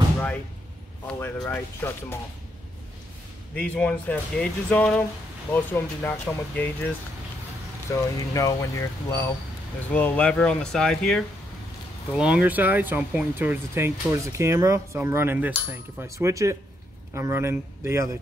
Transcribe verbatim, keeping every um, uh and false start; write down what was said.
Right, all the way to the right, shuts them off. These ones have gauges on them. Most of them do not come with gauges, so you know when you're low. There's a little lever on the side here, the longer side, so I'm pointing towards the tank, towards the camera, so I'm running this tank. If I switch it, I'm running the other.